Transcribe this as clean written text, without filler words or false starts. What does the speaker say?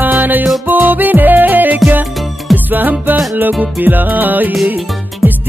Aanayo buubineega isfahan baa lagu bilaayay.